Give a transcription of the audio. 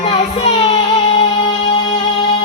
മനസ്സേ.